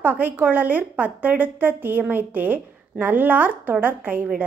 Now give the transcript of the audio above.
பகைகொளலிற் பத்தெடுத்த தீமைத்தே நல்லார் தொடர் கைவிடல்.